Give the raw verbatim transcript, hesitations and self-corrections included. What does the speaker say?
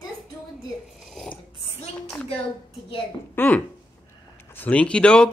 Just do this with Slinky Dog together. Hmm. Slinky Dog.